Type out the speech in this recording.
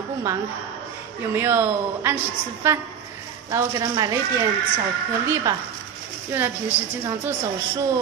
不忙，有没有按时吃饭？然后给他买了一点巧克力吧，因为他平时经常做手术。